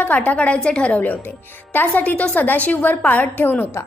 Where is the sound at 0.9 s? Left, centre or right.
Left.